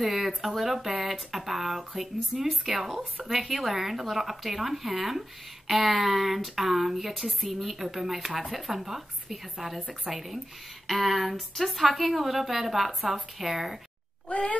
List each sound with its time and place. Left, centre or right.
0.0 s a sound: centre
0.4 s a woman's voice: centre
14.3 s speech: left